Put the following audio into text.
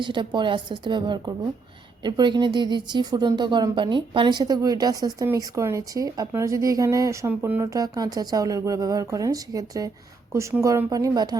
সেটা পরে আস্তে আস্তে ব্যবহার করব। এরপর এখানে দিয়ে দিচ্ছি ফুটন্ত গরম পানি। পানির সাথে গুঁড়িটা আস্তে আস্তে মিক্স করে নিচ্ছি। আপনারা যদি এখানে সম্পূর্ণটা কাঁচা চাউলের গুঁড়ো ব্যবহার করেন, সেক্ষেত্রে কুসুম গরম পানি বা